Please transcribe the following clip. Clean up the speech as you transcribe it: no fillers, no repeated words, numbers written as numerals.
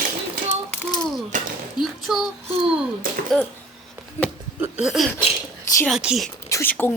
1초 후, 6초 후. 치라기 초식공.